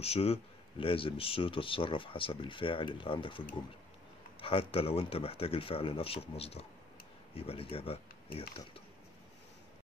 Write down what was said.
Se، لازم ال se تتصرف حسب الفاعل اللي عندك في الجملة، حتى لو انت محتاج الفعل نفسه في مصدره. يبقى الإجابة هي التالتة.